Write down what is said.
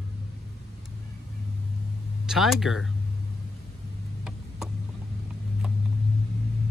Tiger.